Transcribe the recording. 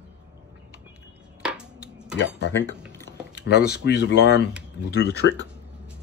Yeah, I think another squeeze of lime will do the trick.